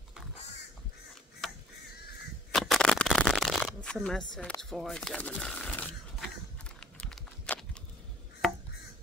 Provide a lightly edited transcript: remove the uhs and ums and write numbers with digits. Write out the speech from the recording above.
What's the message for Gemini?